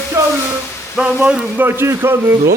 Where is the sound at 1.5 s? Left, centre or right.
Right.